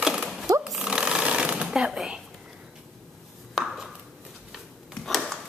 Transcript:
Oops. That way.